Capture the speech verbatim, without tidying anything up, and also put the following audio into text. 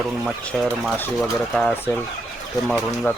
मच्छर, माशी वगैरे काय असेल ते मरून जातात.